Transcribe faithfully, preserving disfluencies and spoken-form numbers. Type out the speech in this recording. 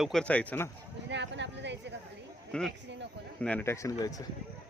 लवकर जायचं ना. म्हणजे नाही, आपण आपलं जायचं का खाली? हम्म. टॅक्सीने नको ना? नाही नाही, टॅक्सीने जायचं.